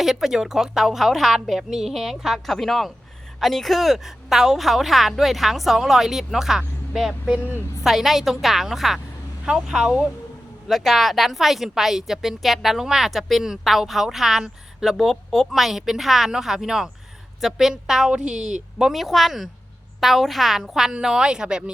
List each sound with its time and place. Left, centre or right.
0.0 s a woman's voice: centre
7.9 s a woman's voice: centre
9.5 s a woman's voice: centre
10.7 s a woman's voice: centre